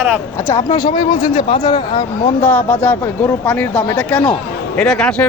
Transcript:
আচ্ছা, আপনারা সবাই বলছেন যে বাজার মন্দা, বাজার গরু পানির দাম, এটা কেন? এটা ঘাসের।